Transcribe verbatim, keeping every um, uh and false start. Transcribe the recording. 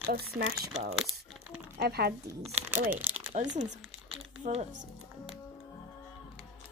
Oh, Smash Balls. I've had these. Oh wait. Oh, this one's full of something.